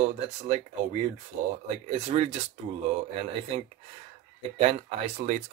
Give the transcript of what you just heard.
That's like a weird flaw. Like, it's really just too low, and I think it kind of isolates.